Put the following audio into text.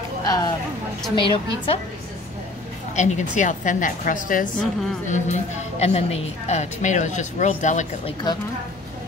Tomato pizza. And you can see how thin that crust is. And then the tomato is just real delicately cooked.